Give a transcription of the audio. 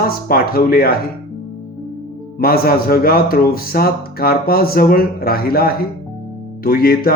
पाठवले आहे. माझा झगा त्रोवसात कार्पाजवळ राहिला आहे. तो येता.